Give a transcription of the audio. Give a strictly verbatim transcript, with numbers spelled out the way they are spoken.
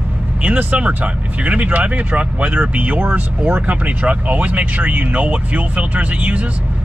In the summertime, if you're gonna be driving a truck, whether it be yours or a company truck, always make sure you know what fuel filters it uses.